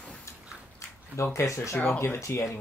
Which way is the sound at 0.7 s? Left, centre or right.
Left.